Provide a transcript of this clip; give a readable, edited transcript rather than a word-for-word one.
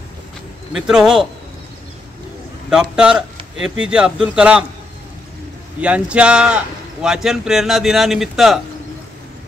मित्र हो, doctor APJ Abdul Kalam यांच्या वाचन प्रेरणा दिनानिमित्त.